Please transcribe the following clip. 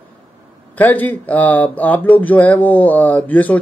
खैर जी, आप लोग जो है वो BSO।